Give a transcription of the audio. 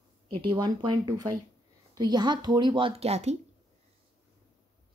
81.25। तो यहाँ थोड़ी बहुत क्या थी?